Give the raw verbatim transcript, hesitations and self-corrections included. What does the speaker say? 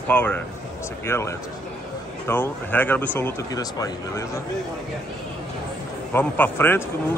Power. Esse aqui é elétrico. Então, regra absoluta aqui nesse país, beleza? Vamos pra frente que o mundo